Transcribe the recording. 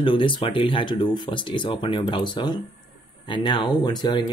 To do this, what you'll have to do first is open your browser. And now once you are in